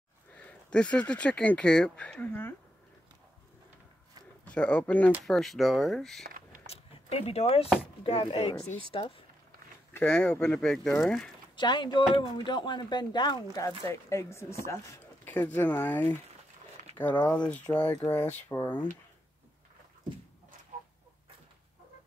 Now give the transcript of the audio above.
This is the chicken coop. So open the first doors. Baby doors, grab eggs and stuff. Okay, open the big door. Giant door when we don't want to bend down, grabs eggs and stuff. Kids and I got all this dry grass for them.